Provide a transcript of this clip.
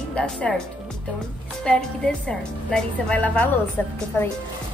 Dá certo. Então, espero que dê certo. Larissa vai lavar a louça, porque eu falei...